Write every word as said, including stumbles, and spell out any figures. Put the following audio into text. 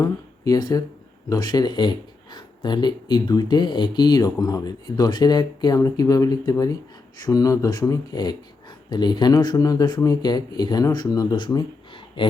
কী আছে? দশের এক। তাহলে এই দুইটা একই রকম হবে। এই দশের এককে আমরা কীভাবে লিখতে পারি? শূন্য দশমিক এক। তাহলে এখানেও শূন্য দশমিক এক, এখানেও শূন্য দশমিক এক।